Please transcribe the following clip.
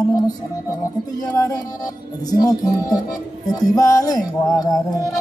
Mi amorcito, que te llevaré el 15º festival en Guararé.